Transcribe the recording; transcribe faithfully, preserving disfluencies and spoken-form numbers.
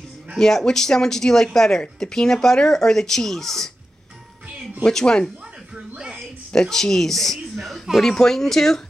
Yeah, which sandwich do you like better? The peanut butter or the cheese? Which one? The cheese. What are you pointing to?